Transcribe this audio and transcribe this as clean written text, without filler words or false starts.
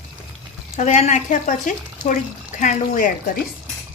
હવે આ નાખ્યા પછી થોડીક ખાંડ હું એડ કરીશ.